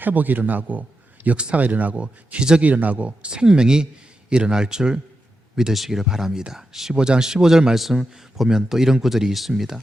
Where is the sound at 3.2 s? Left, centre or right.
Right.